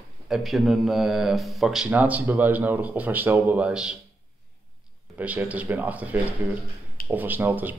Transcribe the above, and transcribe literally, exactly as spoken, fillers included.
Heb je een uh, vaccinatiebewijs nodig of herstelbewijs? P C R-test binnen achtenveertig uur of een sneltest.